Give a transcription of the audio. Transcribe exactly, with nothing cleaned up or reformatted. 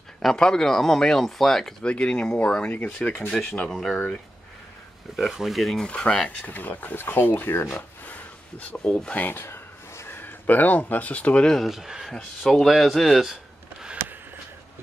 I'm probably gonna, I'm gonna mail them flat because if they get any more, I mean, you can see the condition of them. They're already, they're definitely getting cracks because it's cold here in the this old paint. But hell, that's just the way it is. It's sold as is.